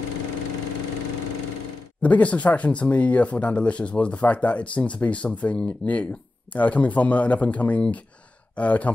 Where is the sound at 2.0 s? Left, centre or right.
Centre.